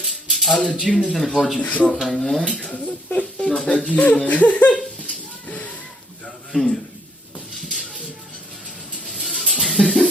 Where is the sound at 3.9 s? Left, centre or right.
Left.